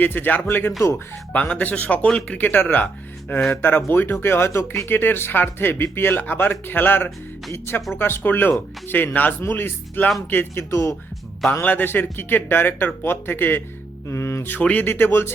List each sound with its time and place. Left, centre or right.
0.0 s speech: left
0.8 s speech: left
1.3 s speech: centre
2.4 s speech: left
11.6 s speech: left
14.1 s speech: left
14.6 s speech: left